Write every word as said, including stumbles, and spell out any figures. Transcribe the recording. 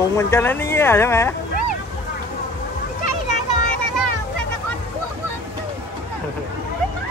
งเหมือนกันนะเนี่ยใช่ไหม ไม่ใช่เลยเลยนะเป็นคนควบคุม